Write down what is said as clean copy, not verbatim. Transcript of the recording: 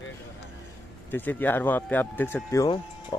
जैसे कि यार वहाँ पे आप देख सकते हो।